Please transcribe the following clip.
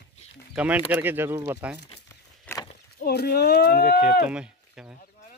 Comment करके ज़रूर बताएं और उनके खेतों में क्या है।